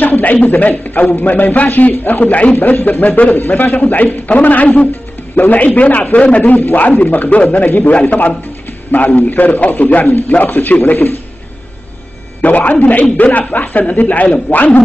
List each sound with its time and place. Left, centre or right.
0.0 s speech: left
8.0 s a man's voice: left
12.4 s speech: left